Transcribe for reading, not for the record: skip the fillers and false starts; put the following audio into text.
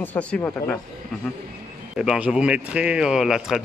Спасибо тогда. Eh ben, je vous mettrai la traduction.